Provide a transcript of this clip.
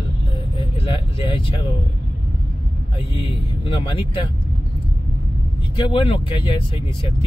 Le ha echado allí una manita. Y qué bueno que haya esa iniciativa.